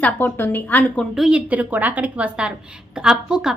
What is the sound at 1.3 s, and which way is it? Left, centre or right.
A woman's voice, right.